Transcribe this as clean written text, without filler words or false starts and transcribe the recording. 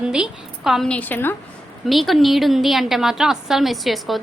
ఉంది కాంబినేషన్. మీకు నీడ్ ఉంది అంటే మాత్రం అస్సలు మిస్ చేసుకోవద్దు.